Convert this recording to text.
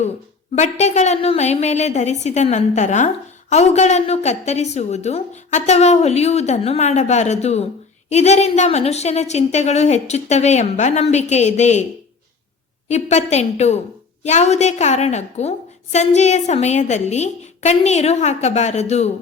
ಬಟ್ಟೆಗಳನ್ನು ಮೈಮೇಲೆ ಧರಿಸಿದ ನಂತರ ಅವುಗಳನ್ನು ಕತ್ತರಿಸುವುದು ಅಥವಾ ಹೊಲಿಯುವುದನ್ನು ಮಾಡಬಾರದು. ಇದರಿಂದ ಮನುಷ್ಯನ ಚಿಂತೆಗಳು ಹೆಚ್ಚುತ್ತವೆ ಎಂಬ ನಂಬಿಕೆ ಇದೆ. 28. ಯಾವುದೇ ಕಾರಣಕ್ಕೂ ಸಂಜೆಯ ಸಮಯದಲ್ಲಿ ಕಣ್ಣೀರು ಹಾಕಬಾರದು.